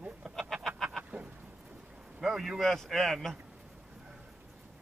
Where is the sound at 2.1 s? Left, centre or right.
Centre.